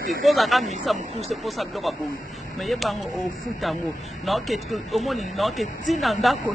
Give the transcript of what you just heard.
Te mpo ozalaka misa mokuse mposa biloko ya boye, me yeba yango, ofuta yango. Naoke omoni, naoke ntina ndako.